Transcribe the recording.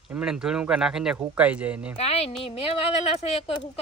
એમણે થોડું કા નાખીને જાય, હુકાઈ જાય ને. કાંઈ નહીં, મેં વાવેલા છે એ કોઈ.